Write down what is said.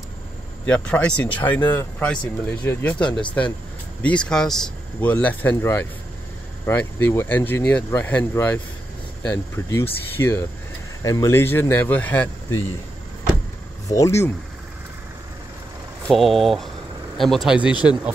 Their price in China, price in Malaysia, you have to understand, these cars were left-hand drive, right? They were engineered right-hand drive and produced here. And Malaysia never had the volume for amortization of